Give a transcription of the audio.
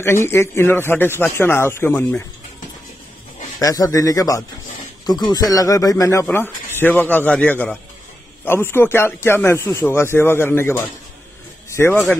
कहीं एक inner satisfaction आया उसके मन में पैसा देने के बाद, क्योंकि उसे लगा भाई मैंने अपना सेवा का कार्य करा। अब उसको क्या क्या महसूस होगा सेवा करने के बाद? सेवा करने।